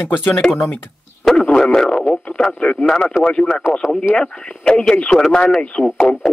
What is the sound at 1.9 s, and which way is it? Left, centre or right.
Speech, left.